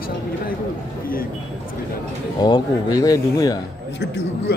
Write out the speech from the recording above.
Salmira iku piye iku ceritane? Oh, kuwi kok ya dungu ya. Ya dungu.